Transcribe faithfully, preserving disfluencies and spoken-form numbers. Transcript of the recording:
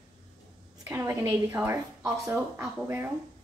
It's kind of like a navy color. Also Apple Barrel.